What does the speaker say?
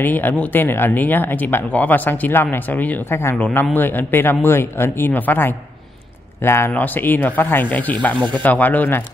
Đi ấn mũi tên để ẩn đi nhá. Anh chị bạn gõ vào xăng 95 này, sau ví dụ khách hàng đổ 50, ấn P50, ấn in và phát hành là nó sẽ in và phát hành cho anh chị bạn một cái tờ hóa đơn này.